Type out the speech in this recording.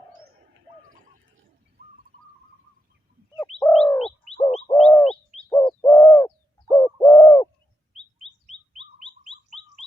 (no speech)